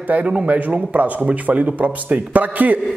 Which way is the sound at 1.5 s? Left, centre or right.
Right.